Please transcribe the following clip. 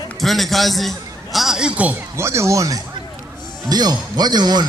Twende kazi. Ah, iko. Ngoja uone. Ndio, ngoja uone.